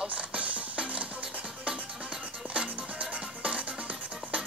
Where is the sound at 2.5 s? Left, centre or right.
Right.